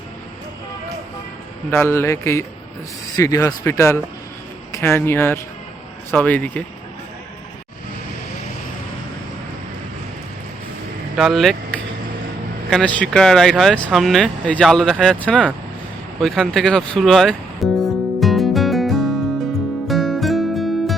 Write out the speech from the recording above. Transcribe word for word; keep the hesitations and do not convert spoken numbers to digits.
ডাল লেক, এই city hospital, খ্যানিয়ার সব এইদিকে। ডাল লেক, এখানে শিকারা রাইড হয়। সামনে এই যে আলো দেখা যাচ্ছে না, ওইখান থেকে সব শুরু হয়।